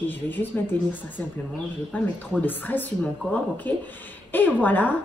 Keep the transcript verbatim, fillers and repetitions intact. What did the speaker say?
Et je vais juste maintenir ça simplement. Je vais pas mettre trop de stress sur mon corps, ok? Et voilà.